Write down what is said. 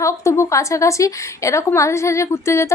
হোক তবু কাছাকাছি এরকম মাঝে সাঝে ঘুরতে যেতে।